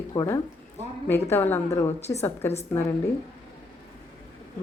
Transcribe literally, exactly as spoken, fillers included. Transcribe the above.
కూడా మిగతా వాళ్ళందరూ వచ్చి సత్కరిస్తున్నారండి.